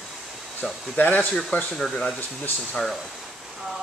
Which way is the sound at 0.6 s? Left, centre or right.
Left.